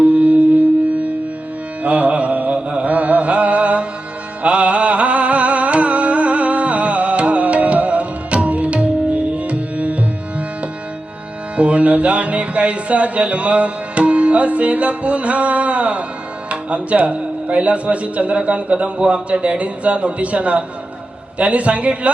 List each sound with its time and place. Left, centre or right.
0.1 s music: right
1.8 s carnatic music: right
4.4 s music: right
11.5 s music: right
16.5 s speech: right